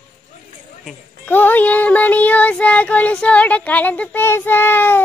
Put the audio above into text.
கோயில் மணியோச கொலுசோட கலந்து பேச.